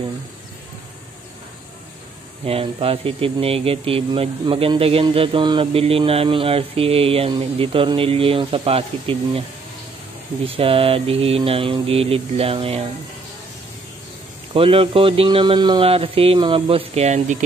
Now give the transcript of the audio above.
Ayan, positive, negative. Maganda-ganda tong nabili naming RCA. Yan, di tornilyo yung sa positive niya. Hindi siya dihina, yung gilid lang. Ayan. Color coding naman mga RCA, mga boss, kaya hindi